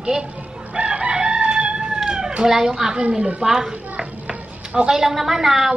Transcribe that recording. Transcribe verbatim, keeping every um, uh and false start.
Okay. Wala yung aking nilupak. Okay lang naman na.